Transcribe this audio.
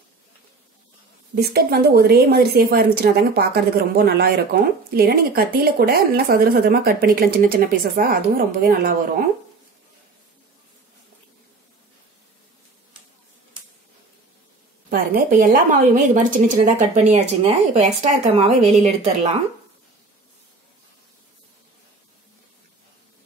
Biscuit வந்து ஒரே மாதிரி சேஃபாக இருந்துச்சுன்னா தாங்க பார்க்கறதுக்கு ரொம்ப நல்லா இருக்கும். இல்லைன்னா நீங்கள் கத்தியில கூட நல்லா சதுர சதுரமாக கட் பண்ணிக்கலாம், சின்ன சின்ன பீசஸாக, அதுவும் ரொம்பவே நல்லா வரும். பாருங்க, இப்போ எல்லா மாவையுமே இது மாதிரி சின்ன சின்னதாக கட் பண்ணியாச்சுங்க. இப்போ எக்ஸ்ட்ரா இருக்கிற மாவை வெளியில் எடுத்துடலாம்.